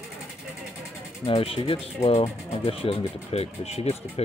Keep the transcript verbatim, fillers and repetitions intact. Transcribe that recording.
No, she gets, well, I guess she doesn't get to pick, but she gets to pick.